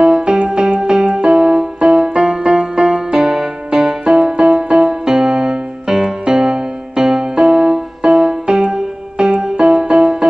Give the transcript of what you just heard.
(no speech)